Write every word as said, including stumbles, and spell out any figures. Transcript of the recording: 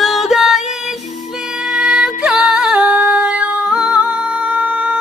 있을까요?